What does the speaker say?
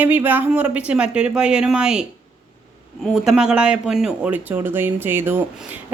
വിവാഹമുറപ്പിച്ച് മറ്റൊരു പയ്യനുമായി മൂത്ത മകളായ പൊന്നു ഒളിച്ചോടുകയും ചെയ്തു.